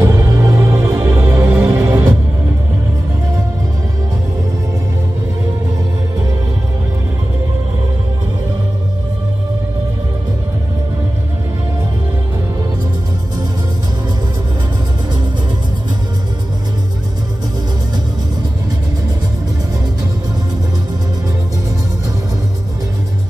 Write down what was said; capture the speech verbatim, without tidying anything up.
(no speech)